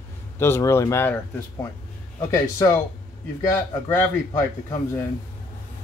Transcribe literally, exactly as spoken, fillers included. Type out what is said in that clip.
Doesn't really matter at this point. Okay, so you've got a gravity pipe that comes in.